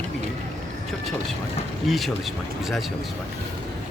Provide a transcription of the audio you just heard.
Ne bileyim, çok çalışmak, iyi çalışmak, güzel çalışmak.